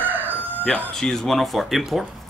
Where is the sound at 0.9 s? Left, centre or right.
Centre.